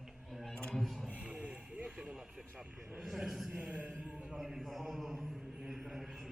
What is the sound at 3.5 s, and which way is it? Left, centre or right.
Mantra, right.